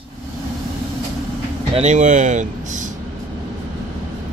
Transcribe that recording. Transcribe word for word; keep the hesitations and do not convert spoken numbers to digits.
Any words?